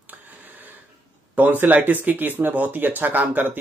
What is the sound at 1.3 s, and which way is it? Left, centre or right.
Speech, right.